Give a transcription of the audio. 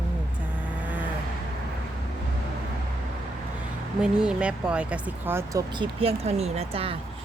จ้า มื้อนี้แม่ปอยก็สิขอจบคลิปเพียงเท่านี้นะจ้า